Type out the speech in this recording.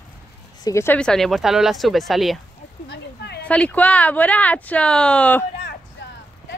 Sì, che c'è bisogno di portarlo lassù per salire. Sali qua, poraccio!